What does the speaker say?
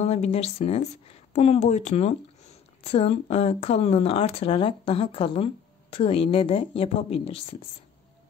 Kullanabilirsiniz. Bunun boyutunu tığın kalınlığını artırarak daha kalın tığ ile de yapabilirsiniz.